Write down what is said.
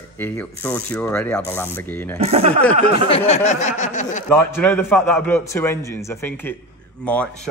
He thought you already had a Lamborghini. Like, do you know the fact that I blew up two engines? I think it might show.